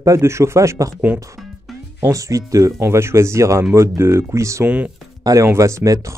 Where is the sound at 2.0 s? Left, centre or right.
Right.